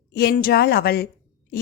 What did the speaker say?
என்றாள் அவள்.